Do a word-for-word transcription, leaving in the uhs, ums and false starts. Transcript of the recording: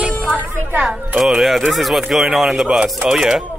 Popsicle. Oh yeah, this is what's going on in the bus. Oh yeah.